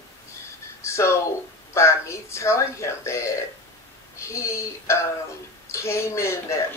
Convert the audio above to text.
So by me telling him that, he came in that